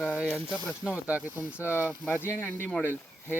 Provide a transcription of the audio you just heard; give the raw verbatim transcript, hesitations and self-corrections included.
यांचा प्रश्न होता की तुमचं भाजी आणि अंडी मॉडेल हे.